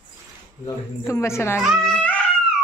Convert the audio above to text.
ತುಂಬ ಚೆನ್ನಾಗಿ ಬಂದಿದೆ.